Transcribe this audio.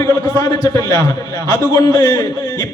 സാധിച്ചിട്ടില്ല. അതുകൊണ്ട്.